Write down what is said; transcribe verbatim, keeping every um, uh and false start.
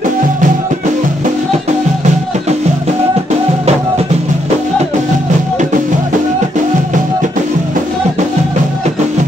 (no speech)